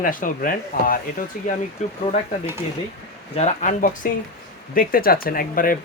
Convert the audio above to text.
International brand. আর এটা হচ্ছে কি, আমি একটু প্রোডাক্টটা দেখিয়ে দিই যারা আনবক্সিং দেখতে চাচ্ছেন একবারে।